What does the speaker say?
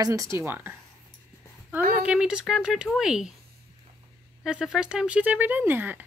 Presents do you want? Oh, look, Emmy just grabbed her toy. That's the first time she's ever done that.